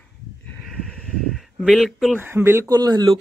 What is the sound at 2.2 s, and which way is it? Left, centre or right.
Speech, right.